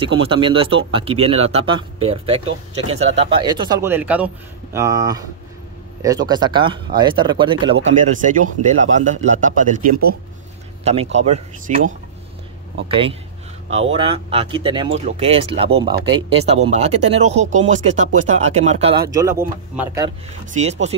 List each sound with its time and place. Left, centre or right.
0.0 s speech: centre
7.8 s speech: right; by 20.1 s centre
20.5 s speech: right